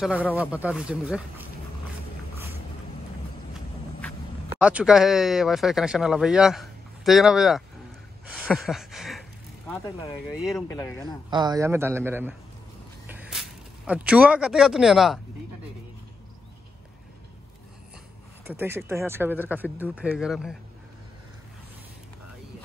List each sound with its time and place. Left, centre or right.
0.0 s speech: centre
4.6 s speech: centre
8.3 s a sound: centre
9.7 s speech: centre
11.2 s a man's voice: centre
13.0 s a sound: centre
18.5 s speech: centre